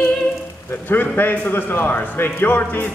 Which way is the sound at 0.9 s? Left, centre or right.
Left.